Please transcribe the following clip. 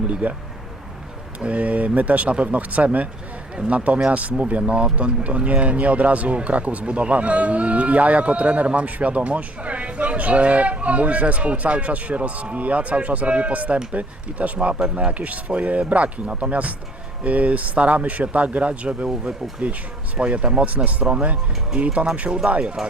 Ligę. My też na pewno chcemy, natomiast mówię, no to nie od razu Kraków zbudowano i ja jako trener mam świadomość, że mój zespół cały czas się rozwija, cały czas robi postępy i też ma pewne jakieś swoje braki. Natomiast staramy się tak grać, żeby uwypuklić swoje te mocne strony i to nam się udaje, tak?